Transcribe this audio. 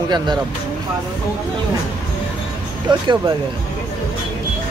के अंदर अब Tokyo burger.